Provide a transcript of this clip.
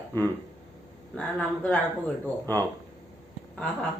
എന്നാൽ നമുക്ക് തണുപ്പ് കിട്ടുമോ? ആ. ആഹാ.